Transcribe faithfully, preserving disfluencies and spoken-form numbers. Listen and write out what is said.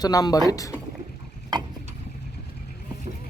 Number it.